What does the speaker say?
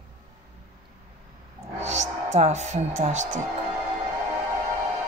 Está fantástico.